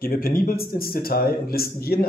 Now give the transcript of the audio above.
Gehen wir penibelst ins Detail und listen jeden